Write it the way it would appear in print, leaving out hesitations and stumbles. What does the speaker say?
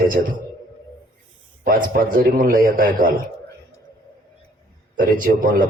त्याच्यात. पाच पाच जरी म्हणलं एका एकाला तरी 54ला.